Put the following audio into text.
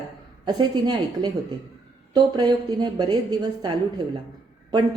असे तिने ऐकले होते. तो प्रयोग तिने बरेच दिवस चालू ठेवला, पण.